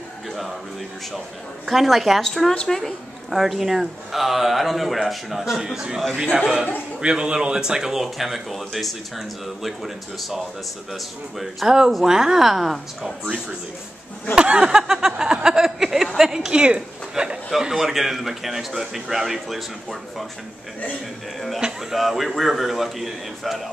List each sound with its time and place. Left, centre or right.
1.7 s speech: centre
14.3 s a sound: centre
16.2 s a man's voice: centre
17.5 s speech: centre
21.9 s speech: centre